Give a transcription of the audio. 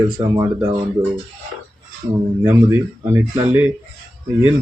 ಕೆಲಸ ಮಾಡಿದ ಒಂದು ನೆಮ್ಮದಿ. ಆ ನಿಟ್ಟಿನಲ್ಲಿ ಏನು.